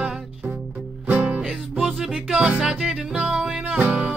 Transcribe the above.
It wasn't because I didn't know enough.